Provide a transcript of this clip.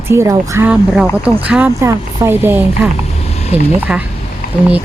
ที่เราข้ามเราก็ต้องข้ามทางไฟแดงค่ะ เห็นไหมคะ ตรงนี้